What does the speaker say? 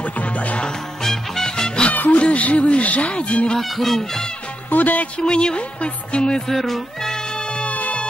Покуда живы жадины вокруг, удачи мы не выпустим из рук.